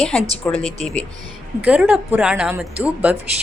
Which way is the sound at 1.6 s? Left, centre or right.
Centre.